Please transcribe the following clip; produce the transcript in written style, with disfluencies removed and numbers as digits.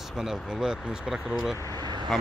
Mana viloyatimiz prokurori.